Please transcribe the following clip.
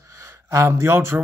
The Ultra